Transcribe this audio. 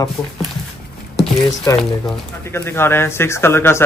आपको ये स्टाइल देखा आर्टिकल दिखा रहे हैं, 6 कलर का।